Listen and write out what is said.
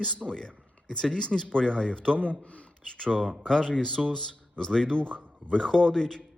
Існує. І ця дійсність полягає в тому, що, каже Ісус, злий дух виходить.